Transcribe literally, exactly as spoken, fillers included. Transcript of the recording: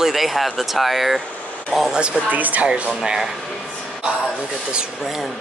They have the tire. Oh, let's put these tires on there. Oh, look at this rim.